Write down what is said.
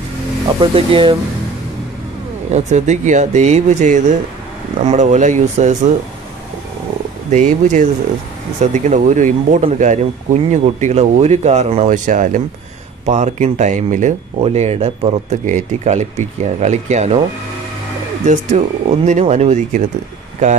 അപ്പോഴത്തേക്ക് ശ്രദ്ധിക്കുക, ദയവ് ചെയ്ത് നമ്മുടെ ഓല യൂസേഴ്സ് ദയവ് ചെയ്ത് ശ്രദ്ധിക്കേണ്ട ഒരു ഇമ്പോർട്ടന്റ് കാര്യം, കുഞ്ഞു കുട്ടികളെ ഒരു കാരണവശാലും പാർക്കിംഗ് ടൈമിൽ ഓലയുടെ പുറത്ത് കയറ്റി കളിക്കാനോ ജസ്റ്റ് ഒന്നിനും അനുവദിക്കരുത്.